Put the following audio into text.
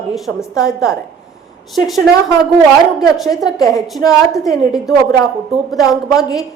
ಶ್ರಮಿಸ್ತಾ ಇದ್ದಾರೆ. ಶಿಕ್ಷಣ ಹಾಗೂ ಆರೋಗ್ಯ ಕ್ಷೇತ್ರಕ್ಕೆ ಹೆಚ್ಚಿನ ಆದ್ಯತೆ ನೀಡಿದ್ದು, ಅವರ ಹುಟ್ಟುಹಬ್ಬದ ಅಂಗವಾಗಿ.